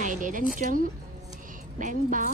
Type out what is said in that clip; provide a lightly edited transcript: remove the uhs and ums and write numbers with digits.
Này để đánh trứng, bán bó.